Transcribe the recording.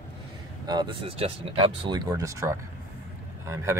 This is just an absolutely gorgeous truck. I'm having